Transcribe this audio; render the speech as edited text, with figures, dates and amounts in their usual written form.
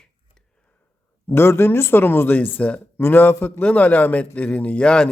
Dördüncü sorumuzda ise münafıklığın alametlerini yani